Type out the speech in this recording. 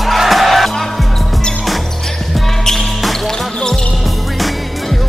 I wanna go real.